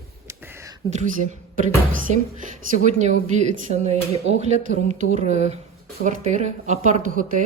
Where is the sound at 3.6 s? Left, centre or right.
Right.